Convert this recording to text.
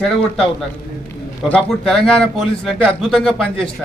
చెడగొడతా ఉన్నారు. ఒకప్పుడు తెలంగాణ పోలీసులు అంటే అద్భుతంగా పనిచేసినారు.